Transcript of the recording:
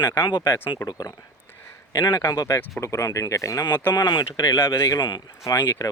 Combo பேக்ஸும் கொடுக்குறோம். என்னென்ன combo packs கொடுக்குறோம் அப்படின்னு கேட்டிங்கன்னா, மொத்தமாக நம்மகிட்ட இருக்கிற எல்லா விதைகளும் வாங்கிக்கிற.